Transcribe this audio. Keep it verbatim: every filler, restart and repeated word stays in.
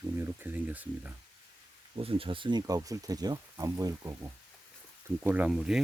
지금 이렇게 생겼습니다. 꽃은 졌으니까 없을 테죠. 안 보일 거고. 등골나물이.